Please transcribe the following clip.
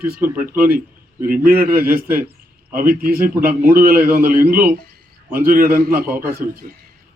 తీసుకుని పెట్టుకొని మీరు ఇమ్మీడియట్గా చేస్తే అవి తీసి ఇప్పుడు నాకు 3500 ఇండ్లు మంజూరు చేయడానికి నాకు అవకాశం ఇచ్చారు.